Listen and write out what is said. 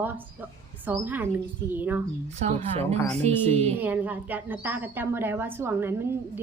2514 เนาะ 2514 แม่นค่ะ จะน้าตาก็จำบ่ได้ว่าช่วงนั้นมันเด